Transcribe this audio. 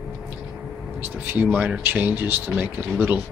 Just a few minor changes to make it a little